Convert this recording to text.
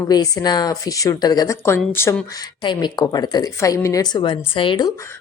వేసిన ఫిష్ ఉంటుంది కదా, కొంచెం టైం ఎక్కువ పడుతుంది. 5 minutes one side.